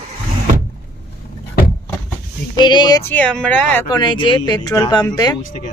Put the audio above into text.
বেরিয়ে গেছি আমরা এখন এই যে পেট্রোল পাম্পে।